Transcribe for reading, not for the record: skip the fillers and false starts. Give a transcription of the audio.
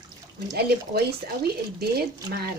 ونقلب كويس قوي البيض مع.